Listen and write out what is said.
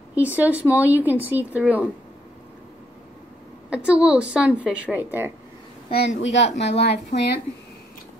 He's so small you can see through him. That's a little sunfish right there. Then we got my live plant.